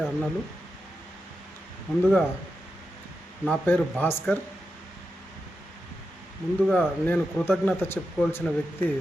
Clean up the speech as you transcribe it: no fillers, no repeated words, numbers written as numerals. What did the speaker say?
అన్నలు. ముందుగా నా పేరు భాస్కర్. ముందుగా నేను కృతజ్ఞత చెప్పుకోవాల్సిన వ్యక్తి.